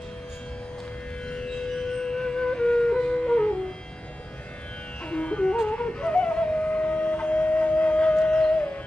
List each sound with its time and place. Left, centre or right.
1.3 s music: centre
5.1 s music: left
5.7 s flute: left
8.3 s music: left